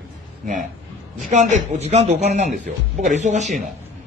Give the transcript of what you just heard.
ね。時間とお金なんですよ。僕ら忙しいの。